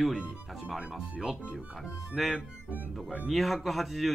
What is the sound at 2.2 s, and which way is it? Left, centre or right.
Speech, centre.